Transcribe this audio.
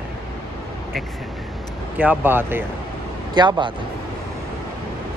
Accent. क्या बात है यार, क्या बात है।